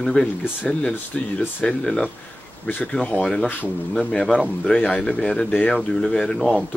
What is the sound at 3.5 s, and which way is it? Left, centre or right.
Speech, centre.